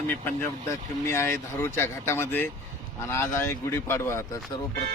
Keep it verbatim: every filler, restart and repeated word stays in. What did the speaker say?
मी पंजाब डख, मी आहे धारूरच्या घाटामध्ये आणि आज आहे गुढीपाडवा. तर सर्वप्रथम.